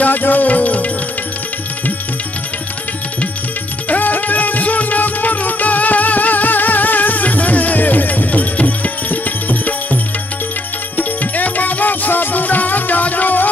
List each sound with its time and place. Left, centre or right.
0.0 s music: left
3.9 s music: left
11.0 s music: left